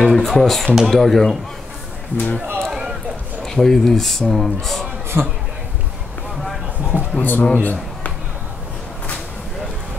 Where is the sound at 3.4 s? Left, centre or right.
Centre.